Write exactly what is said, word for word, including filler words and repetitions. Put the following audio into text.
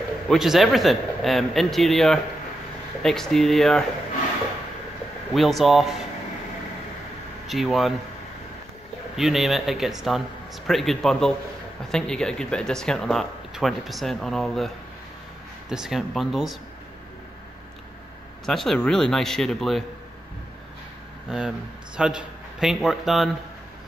Which is everything. Um, interior, exterior, wheels off, G one, you name it, it gets done. It's a pretty good bundle. I think you get a good bit of discount on that, twenty percent on all the discount bundles. It's actually a really nice shade of blue. Um, it's had paint work done.